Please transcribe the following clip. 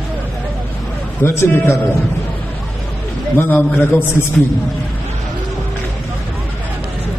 Dla ciebie, Karla. Ma nam krakowski spin.